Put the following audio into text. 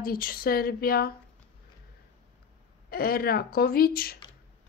Tadic, Serbia. Erakovic.